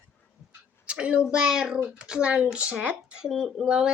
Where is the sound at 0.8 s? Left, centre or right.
Centre.